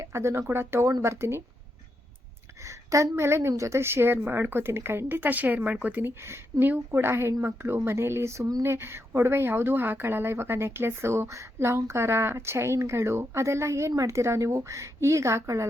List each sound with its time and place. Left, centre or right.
0.0 s a woman's voice: right
2.6 s a woman's voice: right